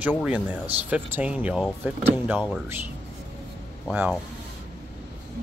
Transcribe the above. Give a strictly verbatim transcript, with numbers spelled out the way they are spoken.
Jewelry in this. fifteen, y'all. fifteen dollars. Wow.